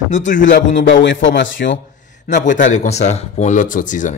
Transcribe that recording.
Nou toujou la pou nou ba ou enfòmasyon. N ap wè talè konsa pou yon lòt sòti zanmi.